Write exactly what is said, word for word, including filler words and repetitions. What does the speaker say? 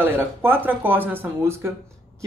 Galera, quatro acordes nessa música que